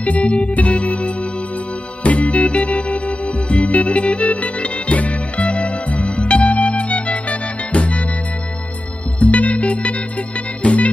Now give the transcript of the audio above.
(no speech)